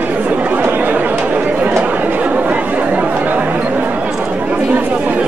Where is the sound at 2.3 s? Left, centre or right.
Right.